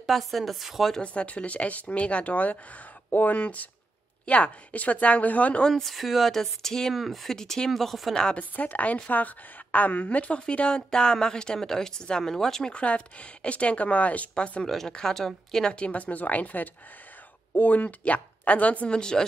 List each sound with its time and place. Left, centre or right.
0.0 s speech: centre
1.0 s speech: left
3.1 s speech: left
5.7 s speech: centre
7.3 s a woman's voice: centre
7.7 s speech: centre
8.1 s speech: left
8.4 s speech: left
10.4 s a woman's voice: left
12.7 s speech: left
14.9 s a woman's voice: centre
15.6 s speech: left
16.0 s speech: left
18.9 s speech: left